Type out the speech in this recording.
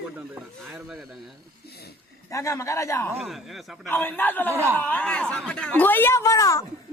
போட்டு வந்துக்கிறான். 1000 ரூபாய் கேட்டாங்க. ஏங்க மகாராஜா, அவன் என்ன சொல்ல வரான்? கொய்யா பழம்.